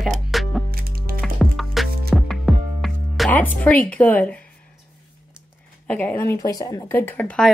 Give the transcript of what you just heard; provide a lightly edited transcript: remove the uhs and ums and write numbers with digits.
Okay. That's pretty good. Okay, let me place that in the good card pile.